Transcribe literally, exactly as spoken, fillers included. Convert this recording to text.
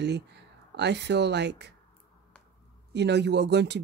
I feel like, you know, you are going to